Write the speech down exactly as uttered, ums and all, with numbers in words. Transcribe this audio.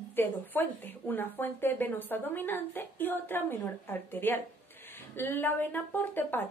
De dos fuentes, una fuente venosa dominante y otra menor arterial. La vena porta.